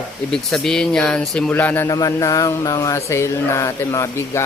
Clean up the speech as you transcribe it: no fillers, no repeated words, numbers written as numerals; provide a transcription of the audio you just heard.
Ibig sabihin yan, simula na naman ng mga sale natin, mga big.